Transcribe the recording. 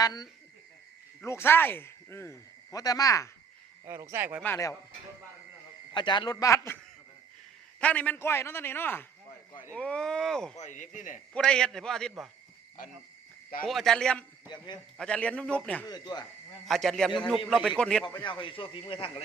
ารย์ลูกไส้ หัวแต่มา เออ ลูกไส้ข่อยมาแล้ว อาจารย์รถบัส ทางนี้แม่นก้อยเนาะ ทางนี้เนาะ ก้อย ก้อย โอ้ ก้อยดิบนี่เนี่ย ผู้ใดเฮ็ดนี่ พ่ออาทิตย์บ่ อัน โอ้ อาจารย์เหลี่ยม เหลี่ยมเฮ็ด อาจารย์เหลี่ยมยุบๆ เนี่ย ฝีมือตัว อาจารย์เหลี่ยมยุบๆ เราเป็นคนเฮ็ด พอปัญญาคอยซั่วฝีมือทางกันเ